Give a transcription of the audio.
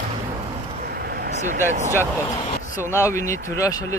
So that's jackpot. So now we need to rush a little.